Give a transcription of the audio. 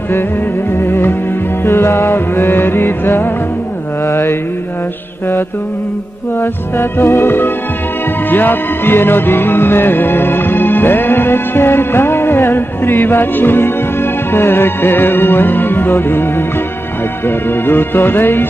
Te la verità, hai lasciato un passato già pieno di me per cercare altri baci, perché Gwendoline hai perduto dei